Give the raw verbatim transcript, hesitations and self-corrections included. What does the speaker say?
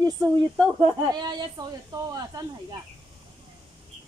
越掃越多啊！係啊，越掃越多啊，真係㗎。